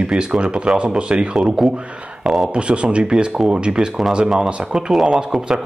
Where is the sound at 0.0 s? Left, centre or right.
Centre.